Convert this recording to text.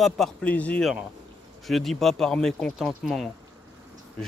Pas par plaisir, je dis pas par mécontentement.